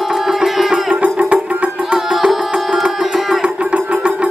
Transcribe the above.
(no speech)